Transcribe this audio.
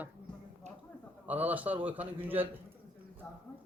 Arkadaşlar, Boyka'nın güncel